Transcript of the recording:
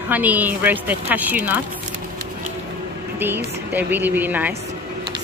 Honey roasted cashew nuts. These, they're really, really nice.